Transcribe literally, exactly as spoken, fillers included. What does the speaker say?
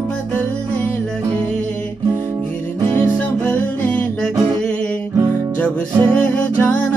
बदलने लगे, गिरने संभलने लगे, जब से है जाना।